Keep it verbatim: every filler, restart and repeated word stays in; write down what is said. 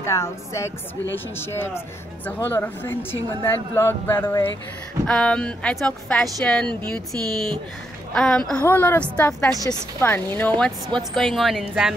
Sex, relationships. There's a whole lot of venting on that blog, by the way. Um, I talk fashion, beauty, um, a whole lot of stuff that's just fun. You know, what's what's going on in Zambia.